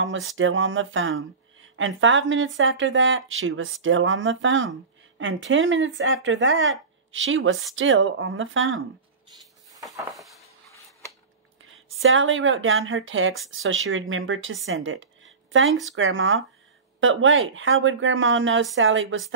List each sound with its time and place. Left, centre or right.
0.4 s speech: right
11.6 s speech: right